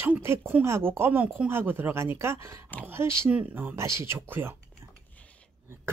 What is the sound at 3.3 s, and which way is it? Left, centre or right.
Speech, right.